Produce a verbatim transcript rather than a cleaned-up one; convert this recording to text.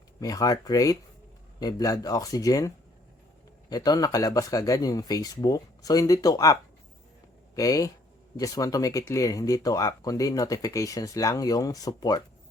May heart rate, may blood oxygen. Ito, nakalabas kagad yung Facebook. So, hindi to app. Okay? Just want to make it clear, hindi to app, kundi notifications lang yung support.